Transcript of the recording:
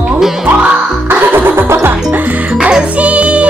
美味しい。